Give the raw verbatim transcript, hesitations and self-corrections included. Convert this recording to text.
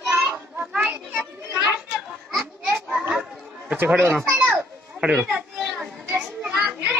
बच्चे खड़े होना, खड़े होना।